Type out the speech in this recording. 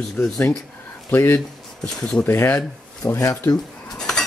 The zinc plated, just because what they had. Don't have to.